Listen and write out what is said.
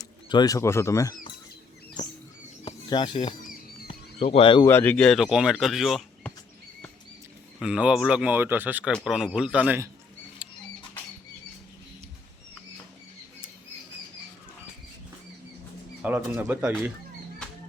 જોઈ શકો છો તમે ક્યાં છે. જો કોઈ આવ્યું આ જગ્યાએ તો કોમેન્ટ કરજો. નવા બ્લોગમાં હોય તો સબસ્ક્રાઈબ કરવાનું ભૂલતા નહીં. હાલો તમને બતાવીએ.